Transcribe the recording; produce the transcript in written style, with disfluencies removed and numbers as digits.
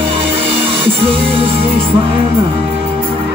Ich will mich nicht verändern.